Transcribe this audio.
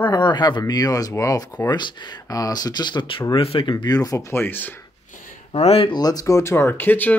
Or have a meal as well, of course. So just a terrific and beautiful place. All right, let's go to our kitchen.